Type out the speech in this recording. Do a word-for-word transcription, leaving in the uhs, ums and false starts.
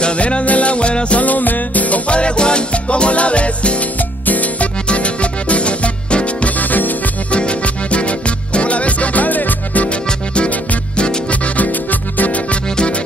Caderas de la güera Salomé. Compadre Juan, ¿cómo la ves? ¿Cómo la ves, compadre?